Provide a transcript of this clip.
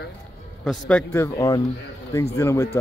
Perspective on things dealing with